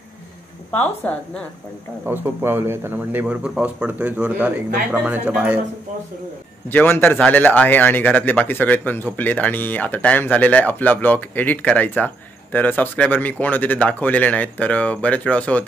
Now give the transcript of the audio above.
पाऊस आज ना कंटाळा. पाऊस खूप पावलोय आता ना, म्हणजे भरपूर पाऊस पडतोय जोरदार एकदम प्रमाणाच्या बाहेर. पाऊस सुरू झाला. जेवण तर झालेलं आहे आणि घरातले बाकी सगळे पण झोपलेत आणि आता टाइम झालेला आहे आपला ब्लॉग एडिट करायचा. तर सबस्क्रायबर मी कोण होते ते दाखवलेले नाहीत, तर बरेच वेळा असं होतं.